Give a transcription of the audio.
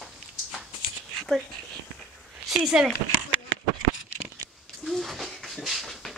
Sí, se ve.